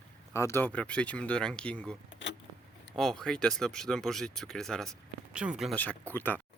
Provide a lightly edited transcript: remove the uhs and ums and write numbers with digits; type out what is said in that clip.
A dobra, przejdźmy do rankingu. O, hej Tesla, przyszedłem pożyczyć cukier zaraz. Czemu wyglądasz jak kuta?